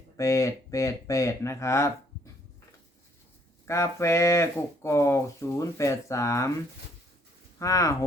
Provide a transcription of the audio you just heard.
888 นะครับ กาแฟกกอก 083 5